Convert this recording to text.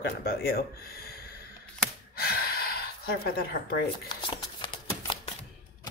About you. Clarify that heartbreak.